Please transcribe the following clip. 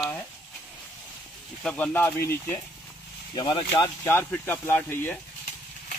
है। ये सब गन्ना अभी नीचे, ये हमारा 4 फीट का प्लाट है ये।